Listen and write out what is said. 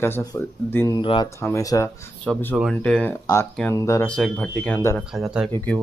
कैसे दिन रात हमेशा चौबीसों घंटे आग के अंदर ऐसे एक भट्टी के अंदर रखा जाता है, क्योंकि।